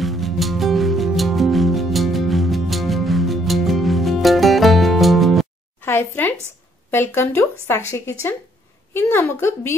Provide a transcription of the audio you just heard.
Hi friends, welcome to Sakshi kitchen. ഇന്ന് നമുക്ക്